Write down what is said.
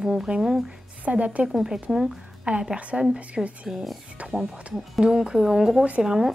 Vont vraiment s'adapter complètement à la personne parce que c'est trop important. Donc en gros, c'est vraiment